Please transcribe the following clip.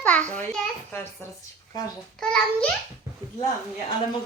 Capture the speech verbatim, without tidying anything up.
To jest. Patrz, zaraz ci pokażę. To dla mnie? To dla mnie, ale mogę.